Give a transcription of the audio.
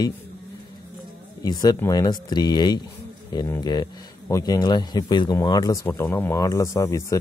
Z minus 3i என்க. ஓகேங்களா? இப்போ இதுக்கு மாடலஸ் போட்டோம்னா, modulus of Z.